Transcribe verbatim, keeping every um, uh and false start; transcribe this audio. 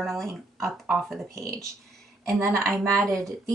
Journaling up off of the page. And then I matted